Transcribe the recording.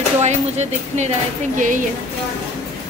Toy मुझे दिख नहीं रहा है, I think यही है।